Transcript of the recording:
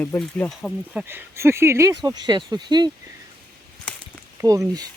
Бляха муха. Сухий ліс взагалі сухий. Повністю.